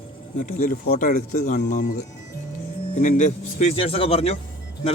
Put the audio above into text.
എന്നിട്ട് അതിലൊരു ഫോട്ടോ എടുത്ത് കാണണം നമുക്ക്. പിന്നെ എന്റെ ഫീച്ചേഴ്സൊക്കെ പറഞ്ഞു.